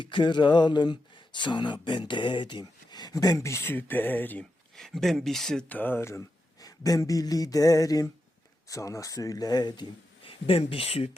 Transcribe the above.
Kralım, sana ben dedim. Ben bir süperim, ben bir starım, ben bir liderim. Sana söyledim. Ben bir süper.